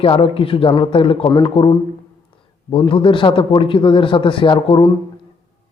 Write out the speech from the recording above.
আরও কিছু জানার থাকলে কমেন্ট করুন, বন্ধুদের সাথে পরিচিতদের সাথে শেয়ার করুন।